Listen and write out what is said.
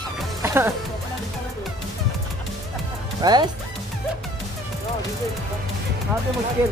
Wes? ما في مشكل.